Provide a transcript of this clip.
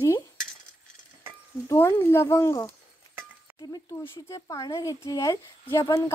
2 लवंग. ते मी तुळशीचे पानं घेतलेली आहेत, जे आपण.